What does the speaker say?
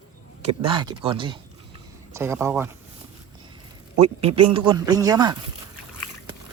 เก็บได้เก็บก่อนสิ ใส่กระเป๋าก่อน อุ้ยมีปลิงทุกคนปลิงเยอะมาก